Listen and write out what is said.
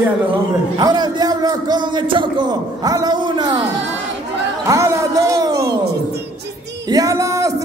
Los hombres. Ahora el diablo con el Choco. A la una, a las dos y a las